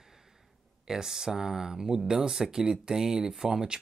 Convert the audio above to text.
Essa mudança que ele tem, ele forma tipo